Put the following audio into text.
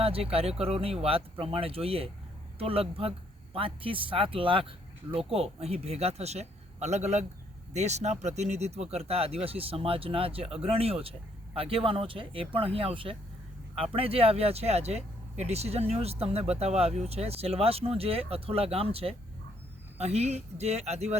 જે કાર્યકરોની વાત પ્રમાણે જોઈએ તો લગભગ 5થી 7 લાખ લોકો અહીં ભેગા થશે. અલગ અલગ દેશના પ્રતિનિધિત્વ કરતા આદિવાસી સમાજના જે અગ્રણીઓ છે, આગેવાનો છે, એ પણ અહીં આવશે. આપણે જે આવ્યા છે આજે એ ડિસિઝન ન્યૂઝ તમને બતાવવા આવ્યું છે સેલવાસનું જે અથોલા ગામ છે, અહીં જે આદિવાસી.